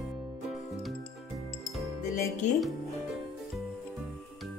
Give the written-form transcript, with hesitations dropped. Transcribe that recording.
ഇതിലേക്ക്.